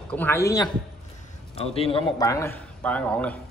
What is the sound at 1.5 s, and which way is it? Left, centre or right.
A man's voice, left.